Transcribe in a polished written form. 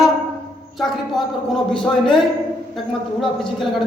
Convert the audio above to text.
চাকরি পাওয়ার পর কোনো বিষয় নেই, একমাত্র হুড়া ফিজিক্যাল।